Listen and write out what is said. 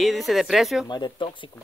Dice de precio. Más de tóxico.